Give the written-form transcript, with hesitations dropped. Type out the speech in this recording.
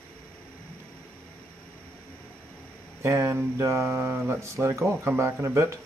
And let's let it go. I'll come back in a bit.